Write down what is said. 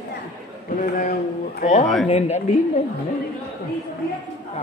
Có nên đã đi lên.